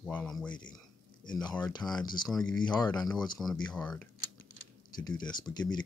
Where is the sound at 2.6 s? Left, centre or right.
Centre.